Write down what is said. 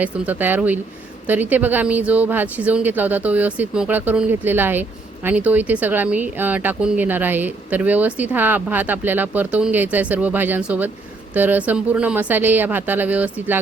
तुमचा तयार होईल. तर इथे बघा, मी जो भात शिजवून घेतला होता तो व्यवस्थित मोकळा करून घेतलेला आहे आणि तो इथे सगळा मी टाकून घेणार आहे. तर व्यवस्थित हा भात आपल्याला परतवून घ्यायचा आहे सर्व भाज्यांसोबत. तर संपूर्ण मसाले या भाताला व्यवस्थित.